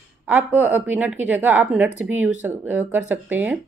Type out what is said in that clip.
आप पीनट की जगह आप नट्स भी यूज़ कर सकते हैं।